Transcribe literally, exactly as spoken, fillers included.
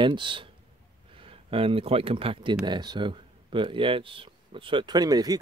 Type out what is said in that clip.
Dense and quite compact in there. So, but yeah, it's, it's twenty minutes. If you